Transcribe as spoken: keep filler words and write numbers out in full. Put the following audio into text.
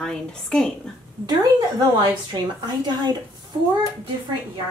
Skein. During the live stream, I dyed four different yarns.